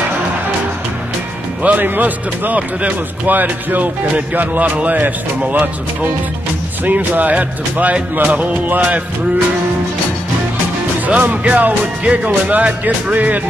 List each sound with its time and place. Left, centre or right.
1.6 s speech: right
6.8 s speech: right
11.1 s speech: right